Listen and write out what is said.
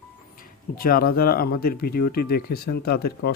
যারা যারা আমাদের ভিডিওটি দেখেছেন তাদেরকে।